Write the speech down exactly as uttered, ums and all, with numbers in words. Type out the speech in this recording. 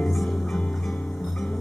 (no speech)